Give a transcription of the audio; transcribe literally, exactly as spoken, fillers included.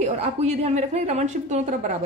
और आपको ये ध्यान में रखना है रमन शिफ्ट दोनों तरफ बराबर।